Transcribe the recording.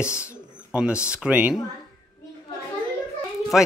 On the screen. If I